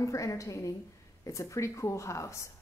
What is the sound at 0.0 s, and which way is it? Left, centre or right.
A woman's voice, left.